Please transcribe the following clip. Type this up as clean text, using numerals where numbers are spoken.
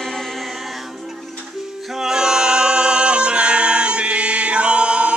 Come and behold.